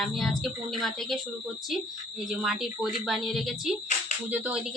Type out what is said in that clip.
আমি আজকে পূর্ণিমা থেকে শুরু করছি। এই যে মাটির প্রদীপ বানিয়ে রেখেছি, পুজো তো ওইদিকে।